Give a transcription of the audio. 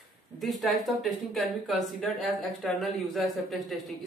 This types of testing can be considered as external user acceptance testing.